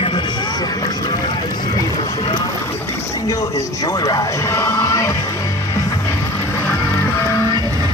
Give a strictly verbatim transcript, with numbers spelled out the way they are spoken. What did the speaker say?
Single is Joyride.